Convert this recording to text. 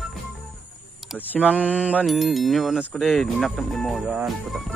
Na·simangba nina skode nina gita man·gen mo, ian.